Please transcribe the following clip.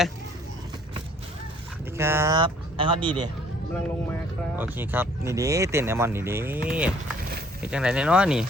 สวัสดีครับไอฮอตดีเด กำลังลงมาครับ โอเคครับ นี่เด้เต้นไอมอนนี่เด้ เป็นจังไดแน่นอนนี่